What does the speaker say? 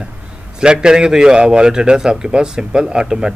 Select करेंगे तो ये वॉलेट एड्रेस आपके पास सिंपल ऑटोमेटिक।